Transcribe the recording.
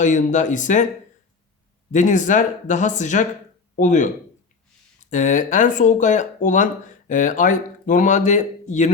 Ayında ise denizler daha sıcak oluyor. En soğuk ay olan ay normalde 20.